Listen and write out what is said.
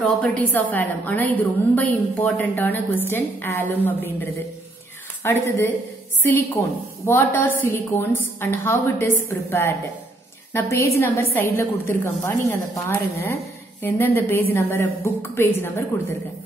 Properties of alum. ஆனா இது ரொம்ப இம்பார்ட்டன்டான கொஸ்டின் ஆலம் அப்படின்றது. அடுத்தது silicone. What are silicones and how it is prepared? நான் பேஜ் நம்பர் சைட்ல கொடுத்துருக்கேன்ப்பா, நீங்க அதை பாருங்க. எந்தெந்த page number, book page number கொடுத்துருக்கேன்.